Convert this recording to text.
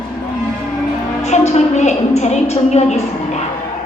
3초 후에 응차를 종료하겠습니다.